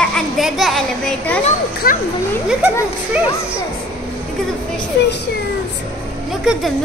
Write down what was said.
And there the elevators. No, come, look at the fishes. Look at the fishes. Look at them.